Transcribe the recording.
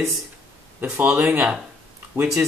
Is the following app, which is